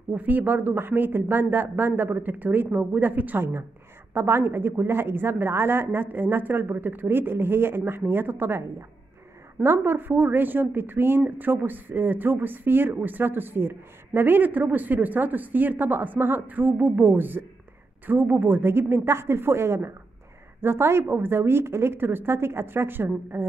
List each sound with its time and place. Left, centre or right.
0.1 s speech: right